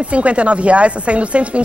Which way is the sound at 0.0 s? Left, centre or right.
Right.